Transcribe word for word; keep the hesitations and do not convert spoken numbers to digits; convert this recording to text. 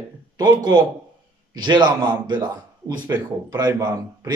Toľko, želám vám veľa úspechov, prajem vám.